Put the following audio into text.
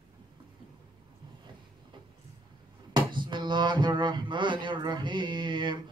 بسم الله الرحمن الرحيم.